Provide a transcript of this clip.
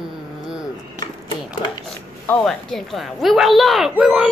Get in class. Alright, get in class. We will learn. We will.